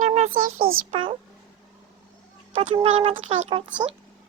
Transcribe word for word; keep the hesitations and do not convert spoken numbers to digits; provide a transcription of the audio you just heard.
মাছের fish ball প্রথমবারের মতো ট্রাই করছি।